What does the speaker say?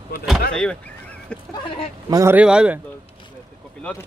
Ahí ve. Mano arriba, ahí ve. Copiloto.